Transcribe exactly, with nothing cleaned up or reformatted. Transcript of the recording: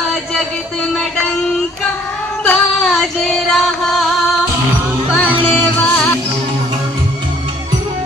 जगत में डंका बाज रहा। पणवा।